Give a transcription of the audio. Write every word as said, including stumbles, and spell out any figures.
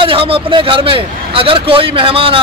आज हम अपने घर में अगर कोई मेहमान।